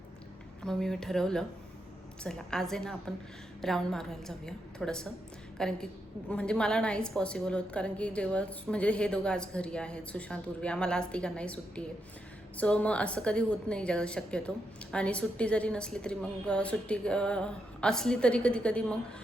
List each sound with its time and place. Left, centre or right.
0.6 s a woman's voice: centre